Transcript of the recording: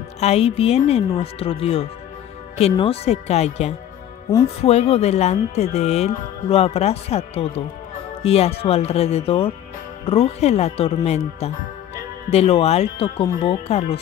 Ahí viene nuestro Dios, que no se calla. Un fuego delante de él lo abrasa todo, y a su alrededor ruge la tormenta. De lo alto convoca a los